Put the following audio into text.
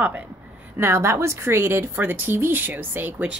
Robin. Now, that was created for the TV show's sake, which